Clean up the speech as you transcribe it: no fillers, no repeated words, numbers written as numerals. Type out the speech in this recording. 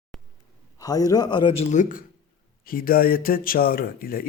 Hayra aracılık, hidayete çağrı ile.